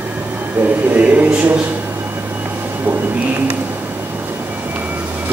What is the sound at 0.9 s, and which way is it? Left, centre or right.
Speech, right.